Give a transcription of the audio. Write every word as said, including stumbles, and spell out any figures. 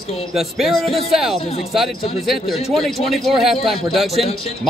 The Spirit of the South is excited to present their twenty twenty-four halftime production,